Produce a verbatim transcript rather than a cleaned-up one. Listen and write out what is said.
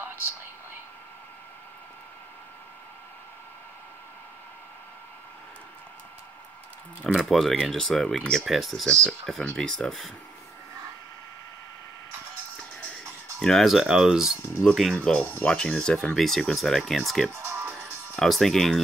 I'm gonna pause it again just so that we can get past this F M V stuff. You know, as I was looking, well, watching this F M V sequence that I can't skip, I was thinking